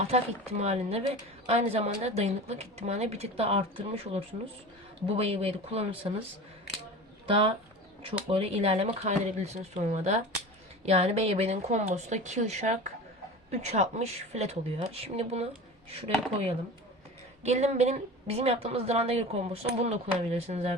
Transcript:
Atak ihtimalinde ve aynı zamanda dayanıklılık ihtimalini bir tık daha arttırmış olursunuz. Bu Beyblade'i kullanırsanız daha çok böyle ilerleme kaydedebilirsiniz turnuvada. Yani Beyblade'in kombosu da Kill Shark 360 flat oluyor. Şimdi bunu şuraya koyalım. Gelelim bizim yaptığımız Drandagger kombosuna, bunu da kullanabilirsiniz.